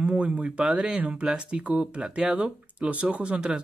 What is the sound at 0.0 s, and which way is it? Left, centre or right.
Speech, right.